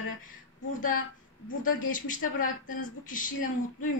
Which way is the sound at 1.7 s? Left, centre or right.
Left.